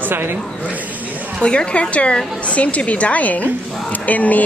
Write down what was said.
Exciting. Well, your character seemed to be dying in the